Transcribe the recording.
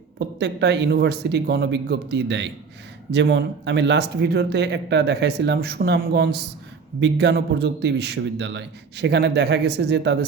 প্রত্যেকটা ইউনিভার্সিটি গণবিজ্ঞপ্তি দেয়। যেমন আমি লাস্ট ভিডিওতে একটা দেখাইছিলাম সুনামগঞ্জ বিজ্ঞান ও প্রযুক্তি বিশ্ববিদ্যালয়, সেখানে দেখা গেছে যে তাদের